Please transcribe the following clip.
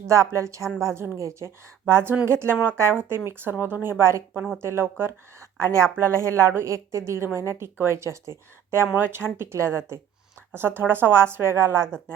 सुद्धा आपल्याला छान भाजून घ्यायचे. भाजून घेतल्यामुळं काय होते, मिक्सरमधून हे बारीक पण होते लवकर आणि आपल्याला हे लाडू 1 ते 1.5 महिना टिकवायचे असते, त्यामुळे छान टिकल्या जाते. असा थोडासा वास वेगळा लागत नाही.